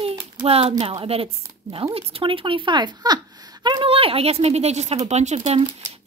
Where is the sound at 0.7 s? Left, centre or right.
Right.